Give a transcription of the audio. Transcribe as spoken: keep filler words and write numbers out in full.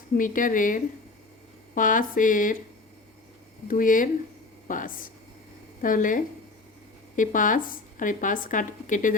মিটারের পাঁচ এর দুইয়ের পাঁচ। তাহলে এই পাঁচ আর এই পাঁচ কাট কেটে।